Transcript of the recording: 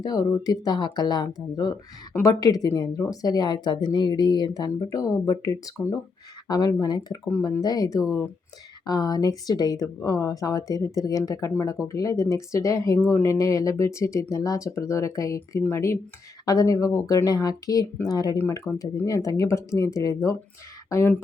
ಅವರು ತೀರ್ಥ ಹಾಕಲ್ಲ ಅಂತಂದರು, ಬಟ್ಟಿಡ್ತೀನಿ ಅಂದರು. ಸರಿ ಆಯಿತು, ಅದನ್ನೇ ಇಡಿ ಅಂತ ಅಂದ್ಬಿಟ್ಟು ಬಟ್ಟಿಡ್ಸ್ಕೊಂಡು ಆಮೇಲೆ ಮನೆಗೆ ಕರ್ಕೊಂಬಂದೆ. ಇದು ನೆಕ್ಸ್ಟ್ ಡೇ ಇದು. ಅವತ್ತೇನು ತಿರ್ಗೇನು ರೆಕಾರ್ಡ್ ಮಾಡೋಕೆ ಹೋಗಲಿಲ್ಲ. ಇದು ನೆಕ್ಸ್ಟ್ ಡೇ. ಹೆಂಗೂ ನೆನ್ನೆ ಎಲ್ಲ ಬಿಡಿಸಿಟ್ಟಿದ್ನಲ್ಲ ಚಪ್ರದ ಅವರೆಕಾಯಿ ಕ್ಲೀನ್ ಮಾಡಿ ಅದನ್ನು ಇವಾಗ ಒಗ್ಗರಣೆ ಹಾಕಿ ರೆಡಿ ಮಾಡ್ಕೊತಾ ಇದ್ದೀನಿ. ನನ್ನ ತಂಗಿ ಬರ್ತೀನಿ ಅಂತ ಹೇಳಿದ್ಲು. ಇವನು.